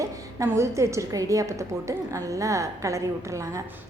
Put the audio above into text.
நம்ம உதுத்து வச்சுருக்க இடியாப்பத்தை போட்டு நல்லா கிளறி விட்டுறலாங்க.